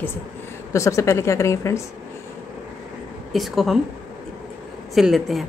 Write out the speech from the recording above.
से। तो सबसे पहले क्या करेंगे फ्रेंड्स, इसको हम सिल लेते हैं।